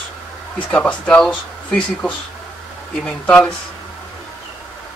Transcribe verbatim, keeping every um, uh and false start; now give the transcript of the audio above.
Discapacitados físicos y mentales.